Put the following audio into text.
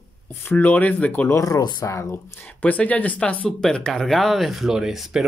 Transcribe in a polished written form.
Flores de color rosado. Pues ella ya está súper cargada de flores, pero